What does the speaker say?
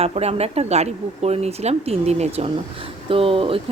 তারপরে আমরা একটা গাড়ি বুক করে নিয়েছিলাম 3 দিনের জন্য। তো ওইখানে।